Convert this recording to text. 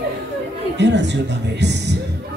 Érase una vez.